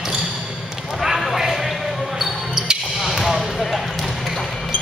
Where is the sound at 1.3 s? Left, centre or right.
Centre.